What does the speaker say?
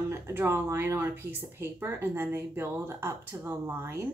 Draw a line on a piece of paper and then they build up to the line.